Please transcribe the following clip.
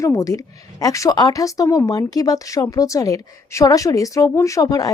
মোদীর 128তম মন কি বাত সম্প্রচারের সরাসরি শ্রবণ সভার।